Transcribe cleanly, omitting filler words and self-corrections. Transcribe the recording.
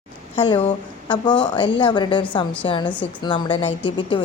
Hello, അപ്പോൾ എല്ലാവരുടെയും ഒരു സംശയമാണ് നമ്മുടെ നൈറ്റി ബിറ്റ്.